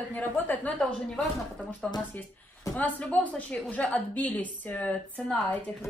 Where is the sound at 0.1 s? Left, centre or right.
Left.